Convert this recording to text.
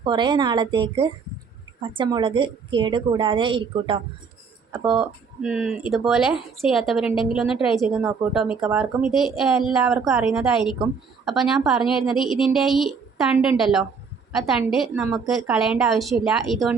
കുറേ നാളത്തേക്ക് പച്ചമുളക് കേട് കൂടാതെ ഇരിക്കും കേട്ടോ. അപ്പോൾ ഇതുപോലെ ചെയ്യാത്തവരുണ്ടെങ്കിൽ ഒന്ന് ട്രൈ ചെയ്ത് നോക്കൂ കേട്ടോ. മിക്കവാർക്കും ഇത് എല്ലാവർക്കും അറിയുന്നതായിരിക്കും. അപ്പോൾ ഞാൻ പറഞ്ഞു വരുന്നത്, ഇതിന്റെ ഈ തണ്ടുണ്ടല്ലോ, ആ തണ്ട് നമുക്ക് കളയേണ്ട ആവശ്യമില്ല.